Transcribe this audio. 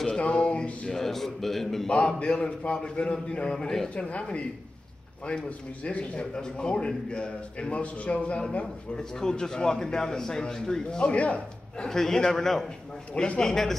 Stones. Yeah, but it's been Bob Dylan's probably been up. You know, I mean, they tell how many famous musicians have recorded in Muscle Shoals, Alabama. It's cool just walking down the same street. Oh yeah. 'Cause you never know. Well, that's Eating at the